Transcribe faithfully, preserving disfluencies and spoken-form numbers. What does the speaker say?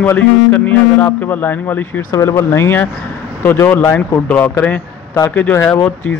वाली यूज़ करनी है। अगर आपके पास लाइनिंग वाली शीट्स अवेलेबल नहीं है तो जो लाइन को ड्रॉ करें ताकि जो है वो चीज़।